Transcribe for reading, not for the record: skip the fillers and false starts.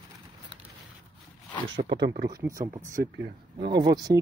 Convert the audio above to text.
Jeszcze potem próchnicą podsypię. No, owocniki.